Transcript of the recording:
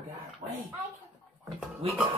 Wait. We got.